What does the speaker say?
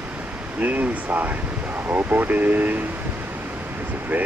Inside the whole body is very.